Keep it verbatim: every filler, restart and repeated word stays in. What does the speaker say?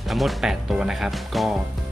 ทั้งหมด แปด ตัวนะครับ ก็